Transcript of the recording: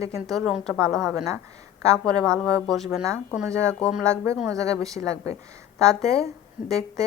কিন্তু রংটা ভালো হবে না, কাপড়ে ভালোভাবে বসবে না, কোনো জায়গায় কম লাগবে, কোনো জায়গায় বেশি লাগবে, তাতে দেখতে।